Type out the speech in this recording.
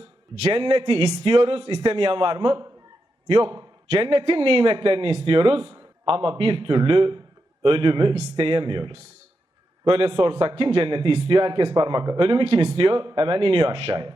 Cenneti istiyoruz. İstemeyen var mı? Yok. Cennetin nimetlerini istiyoruz ama bir türlü ölümü isteyemiyoruz. Böyle sorsak kim cenneti istiyor? Herkes parmak. Ölümü kim istiyor? Hemen iniyor aşağıya.